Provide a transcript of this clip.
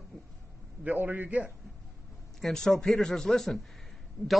the older you get. And so Peter says, listen,